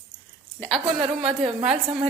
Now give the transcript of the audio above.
ને આકોના રૂમમાંથી હવે માલ સામાન.